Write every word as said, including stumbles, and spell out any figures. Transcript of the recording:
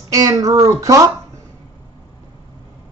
Andrew Copp.